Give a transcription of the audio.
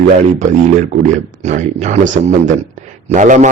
சீர்காழி பதியில் இருக்கக்கூடிய ஞான சம்பந்தன் நலமா.